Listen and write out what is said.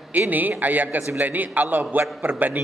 Ini ayat ke-9 ini Allah buat perbandingan.